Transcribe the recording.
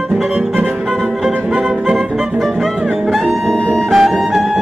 (no speech)